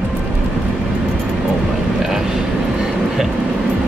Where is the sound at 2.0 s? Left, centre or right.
Centre.